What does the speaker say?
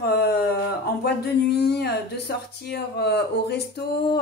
En boîte de nuit, de sortir au resto.